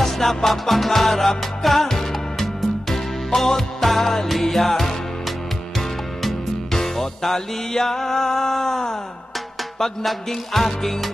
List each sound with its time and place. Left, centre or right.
0.0 s music: centre
10.0 s music: centre